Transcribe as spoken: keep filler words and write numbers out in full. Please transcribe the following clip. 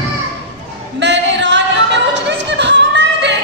मैंने रानियों में ऊंच नीच की भावनाएं।